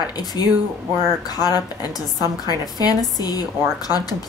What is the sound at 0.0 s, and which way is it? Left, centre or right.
A woman's voice, left.